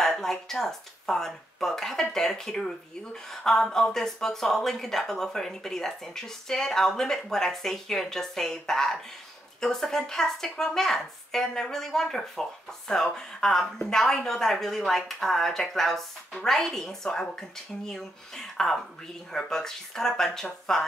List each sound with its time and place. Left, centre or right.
0.0 s a woman's voice: centre